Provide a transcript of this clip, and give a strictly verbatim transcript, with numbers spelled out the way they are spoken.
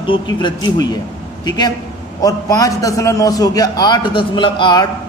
दो की वृद्धि हुई है, ठीक है। और पाँच दशमलव नौ से हो गया आठ दशमलव आठ।